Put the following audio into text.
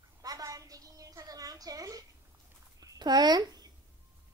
Bye bye, I'm digging into the mountain. Pardon?